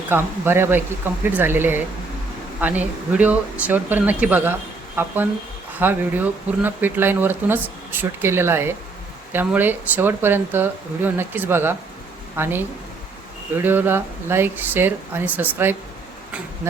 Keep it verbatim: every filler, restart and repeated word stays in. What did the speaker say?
काम बऱ्यापैकी कंप्लीट झालेले आहे आणि व्हिडिओ शेवटपर्यंत नक्की बघा. आपण हा व्हिडिओ पूर्ण पीट लाईनवरतूनच शूट केलेला आहे, त्यामुळे शेवटपर्यंत व्हिडिओ नक्कीच बघा आणि व्हिडिओला लाईक, शेअर आणि सबस्क्राईब.